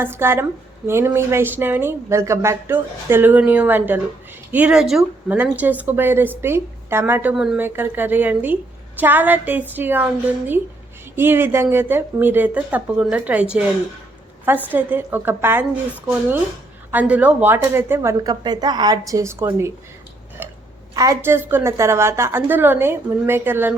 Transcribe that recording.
నమస్కారం, నేను మీ వైష్ణవిని. Welcome back to Telugu new వంటలు. ఈరోజు మనం చేసుకోబోయే recipe tomato meal maker curry అండి. చాలా టేస్టీగా ఉంటుంది. ఈ విధంగా అయితే మీరైతే తప్పకుండా ట్రై చేయండి. ఫస్ట్ అయితే ఒక ప్యాన్ తీసుకొని అందులో వాటర్ అయితే 1 కప్ అయితే యాడ్ చేసుకోండి. యాడ్ చేసుకున్న తర్వాత అందులోనే మున్మేకర్లను